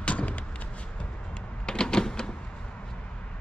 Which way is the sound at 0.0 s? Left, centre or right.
Left.